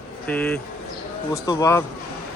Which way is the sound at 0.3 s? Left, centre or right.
Centre.